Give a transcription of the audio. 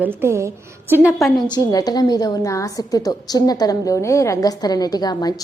వెళ్తే చిన్నప్పటి నుంచి నటన మీద ఉన్న ఆసక్తితో చిన్నతనంలోనే రంగస్థల నటిగా మంచి